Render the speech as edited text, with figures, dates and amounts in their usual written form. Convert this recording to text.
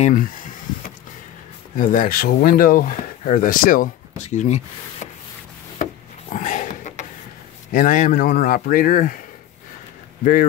Of the actual window, or the sill, excuse me. And I am an owner operator. Very